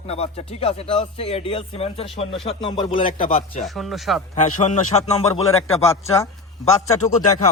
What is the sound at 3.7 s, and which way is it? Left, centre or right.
Speech, centre.